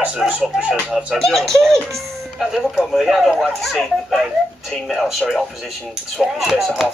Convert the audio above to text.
Swapping shirts at half time. Kicks. I do have a problem with it. Yeah, I don't like to see opposition swapping shirts at half.